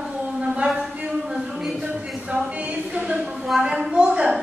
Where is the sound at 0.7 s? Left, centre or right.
Centre.